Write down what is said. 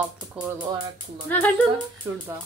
Altlık olarak kullanıyoruz. Nerede lan? Şurada.